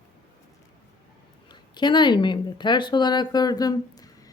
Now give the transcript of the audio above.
Kenar ilmeğimi de ters olarak ördüm.